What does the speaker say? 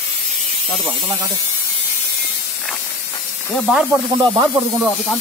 காட்டுப்பா, இதெல்லாம் காட்டு. ஏ பார் போடுறது கொண்டு வா, பார் போடுறது கொண்டு வா. அப்படி.